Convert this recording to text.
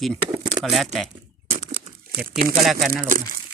กินก็แล้วแต่ เก็บกินก็แล้วกันนะลูกนะ